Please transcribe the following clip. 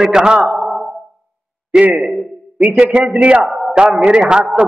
कहा कि पीछे खींच लिया, कहा मेरे हाथ तो।